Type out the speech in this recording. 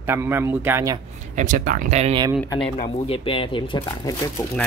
150k nha. Em sẽ tặng thêm anh em nào mua dây PE thì em sẽ tặng thêm cái cục này.